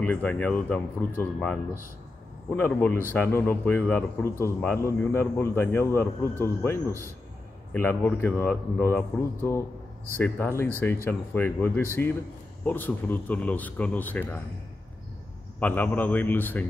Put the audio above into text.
Dañados dan frutos malos. Un árbol sano no puede dar frutos malos, ni un árbol dañado dar frutos buenos. El árbol que no da fruto se tala y se echa al fuego, es decir, por sus frutos los conocerán. Palabra del Señor.